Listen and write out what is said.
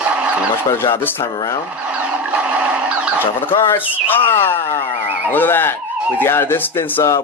Doing a much better job this time around. Watch out for the cards. Ah, look at that. With the out of distance.